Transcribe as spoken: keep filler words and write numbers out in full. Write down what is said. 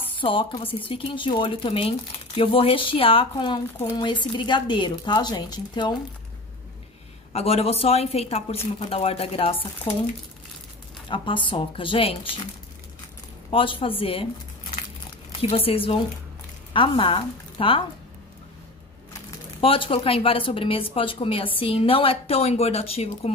Paçoca, vocês fiquem de olho também. E eu vou rechear com, com esse brigadeiro, tá, gente? Então, agora eu vou só enfeitar por cima pra dar o ar da graça com a paçoca. Gente, pode fazer que vocês vão amar, tá? Pode colocar em várias sobremesas, pode comer assim, não é tão engordativo como